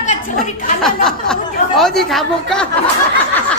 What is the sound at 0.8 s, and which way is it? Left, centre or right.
Chatter, centre.